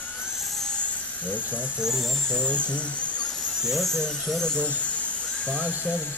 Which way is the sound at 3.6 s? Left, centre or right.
Centre.